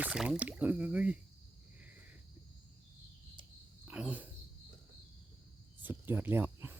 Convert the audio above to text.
สอง เอ้ย เอา สุดยอดแล้ว